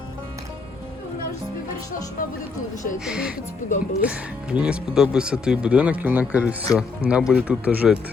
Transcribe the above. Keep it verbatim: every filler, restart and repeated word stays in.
Вона вже собі вирішила, що вона буде тут жити, бо їй тут сподобалось. Мені сподобався той будинок, і вона каже, все, вона буде тут жити.